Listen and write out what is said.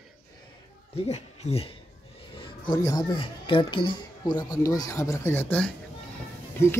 ठीक है ये। और यहाँ पे कैट के लिए पूरा बंदोबस्त यहाँ पे रखा जाता है, ठीक है।